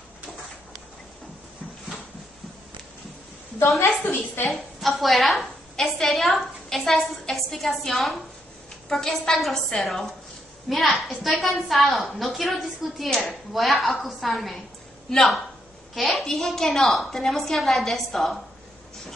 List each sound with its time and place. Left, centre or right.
4.0 s a woman's voice: left
4.5 s a woman's voice: centre